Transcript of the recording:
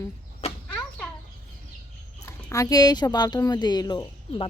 আগে এইসব আলটার মধ্যে এলো।